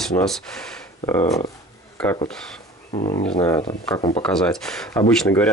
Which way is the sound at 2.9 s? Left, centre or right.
Left.